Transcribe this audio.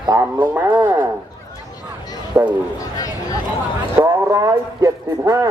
ต่ำลงมา ตึง275